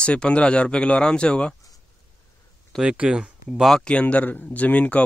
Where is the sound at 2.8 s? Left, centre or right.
Centre.